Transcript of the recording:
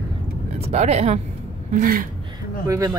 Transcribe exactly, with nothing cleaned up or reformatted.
That's about it, huh? We've been